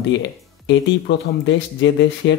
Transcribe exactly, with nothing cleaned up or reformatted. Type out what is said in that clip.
দিয়ে। এটিই প্রথম দেশ যে দেশের।